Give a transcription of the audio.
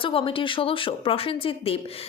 কমিটির সদস্য প্রসেনজিৎ দেব।